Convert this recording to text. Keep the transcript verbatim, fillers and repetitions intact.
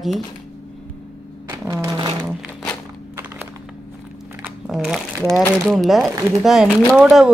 அதுதான், வேறு எதுவும் இல்லை. இதுதான் என்னோட.